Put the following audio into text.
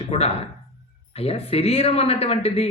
కూడా అయ్యా శరీరం అన్నటువంటిది.